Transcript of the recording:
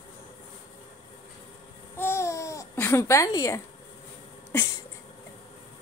पहन लिया।